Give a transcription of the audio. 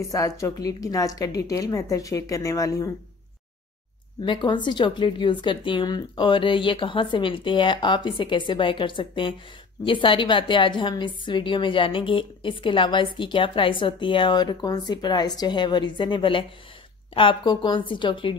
के साथ चॉकलेट गिनाश का detail method share करने वाली हूँ। मैं कौन सी चॉकलेट यूज़ करती हूँ और ये कहाँ से मिलती है, आप इसे कैसे बाय कर सकते हैं, ये सारी बातें आज हम इस वीडियो में जानेंगे। इसके अलावा इसकी क्या प्राइस होती है और कौन सी प्राइस जो है वो रीज़नेबल है, आपको कौन सी चॉकलेट।